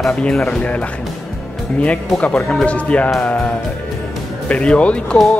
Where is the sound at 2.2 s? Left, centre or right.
Left.